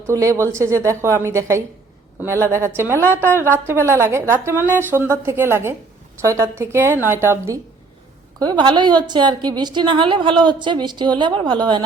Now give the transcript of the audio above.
তুলে বলছে যে দেখো আমি দেখাই, মেলা দেখাচ্ছে। মেলাটা রাত্রেবেলা লাগে, রাত্রে মানে সন্ধ্যার থেকে লাগে, 6টার থেকে 9টা অবধি। খুবই ভালোই হচ্ছে আর কি। বৃষ্টি না হলে ভালো হচ্ছে, বৃষ্টি হলে আবার ভালো হয় না।